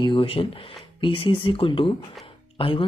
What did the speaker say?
Equation PC is equal to I1.